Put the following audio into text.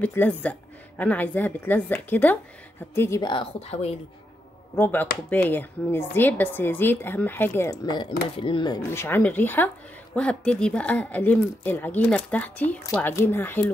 بتلزق، أنا عايزاها بتلزق كده. هبتدي بقى اخد حوالي ربع كوباية من الزيت، بس زيت اهم حاجة مش عامل ريحه. وهبتدي بقى الم العجينة بتاعتي واعجنها حلو.